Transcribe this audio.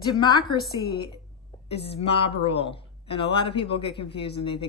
Democracy is mob rule. And a lot of people get confused and they think